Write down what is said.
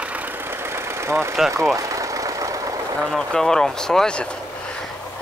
Вот так вот. Оно ковром слазит.